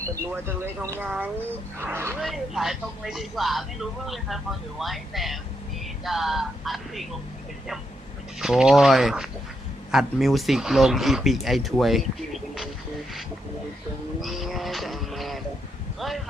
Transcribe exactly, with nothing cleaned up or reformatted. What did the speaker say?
รัวจังเลยทองใหญ่ เฮ้ยขายตรงเลยดีกว่า ไม่รู้ว่ามีใครฟังอยู่ไหมแต่พรุ่งนี้จะอัดเพลงลงเต็ม โอ้ย อัด music ลง Epic ไอทวย เฮ้ย